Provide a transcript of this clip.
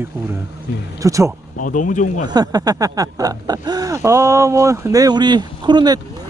있고 그래. 예. 좋죠? 너무 좋은 것 같아요. 뭐, 네, 우리 크루넷.